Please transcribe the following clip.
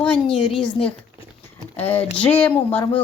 Різних джему, мармеладу.